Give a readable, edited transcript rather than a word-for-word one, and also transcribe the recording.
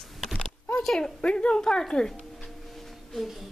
Okay, we're doing parkour. Okay.